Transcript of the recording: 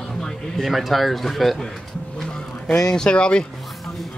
Getting my tires to fit. Anything to say, Robbie?